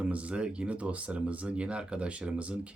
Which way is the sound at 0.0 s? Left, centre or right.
Right.